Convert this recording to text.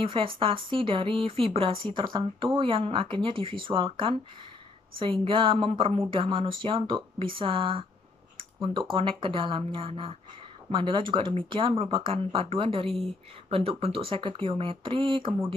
Manifestasi dari vibrasi tertentu yang akhirnya divisualkan sehingga mempermudah manusia untuk bisa untuk connect ke dalamnya. Nah, mandala juga demikian, merupakan paduan dari bentuk-bentuk sacred geometry, kemudian